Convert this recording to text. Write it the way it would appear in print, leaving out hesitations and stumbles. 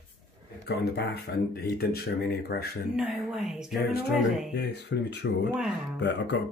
Got in the bath and he didn't show me any aggression. No way, he's drumming already? Yeah, he's fully matured. Wow. But I've got